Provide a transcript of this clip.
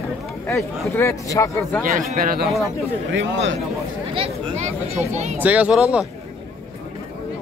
Ey, Kudret chaqirsan. Kelishib beradi. Nechaga so'raldi?